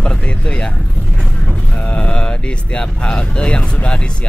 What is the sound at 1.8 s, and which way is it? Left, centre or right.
Speech, left.